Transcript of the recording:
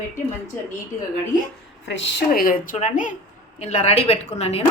పెట్టి మంచిగా నీట్గా కడిగి ఫ్రెష్గా చూడండి ఇలా రెడీ పెట్టుకున్నాను నేను.